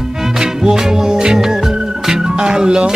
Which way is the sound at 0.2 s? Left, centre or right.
Centre.